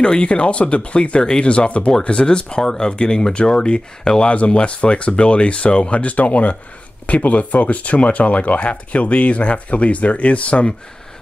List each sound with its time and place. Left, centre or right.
0.0 s speech: left